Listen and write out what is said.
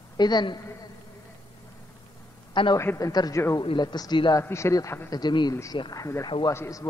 إذن أنا أحب أن ترجعوا إلى التسجيلات في شريط حقيقة جميل للشيخ أحمد الحواشي اسمه.